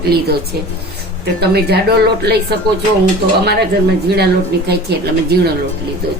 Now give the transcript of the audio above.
લીધો છે. તો તમે જાડો લોટ લઈ શકો છો. હું તો અમારા ઘરમાં ઝીણા લોટની ખાય છે એટલે અમે ઝીણો લોટ લીધો.